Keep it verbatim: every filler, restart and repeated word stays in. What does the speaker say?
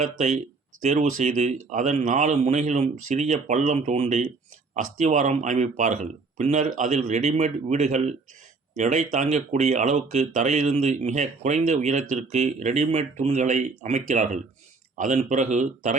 நிலத்தை தேர்வு செய்து அதன் நாலு முனைகளிலும் சிறிய பள்ளம் தோண்டி அஸ்திவாரம் அமைப்பார்கள். பின்னர் அதில் ரெடிமேட் வீடுகள் எடை தாங்கக்கூடிய அளவுக்கு தரையிலிருந்து மிக குறைந்த உயரத்திற்கு ரெடிமேட் தூண்களை அமைக்கிறார்கள். அதன் பிறகு தரை.